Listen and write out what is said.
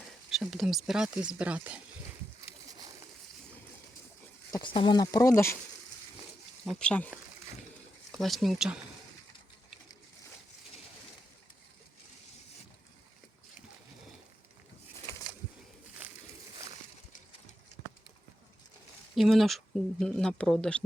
Ще будемо збирати і збирати. Так само на продаж. Взагалі класнюча. Іменно ж на продаж.